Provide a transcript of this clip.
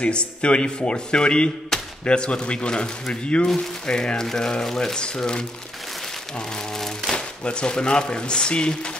It's 3430. That's what we're gonna review, and let's open up and see.